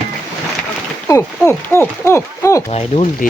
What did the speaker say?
Oh. Mga idol, di.